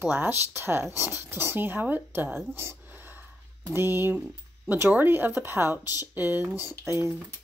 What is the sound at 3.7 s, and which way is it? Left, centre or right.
Speech, right.